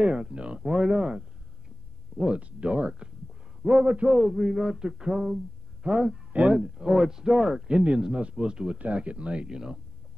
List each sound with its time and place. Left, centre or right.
0.0 s a man's voice: centre
2.3 s speech: right
4.1 s a man's voice: centre